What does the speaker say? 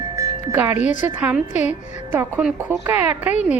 গাড়ি এসে থামতে তখন খোকা একাই নেমে।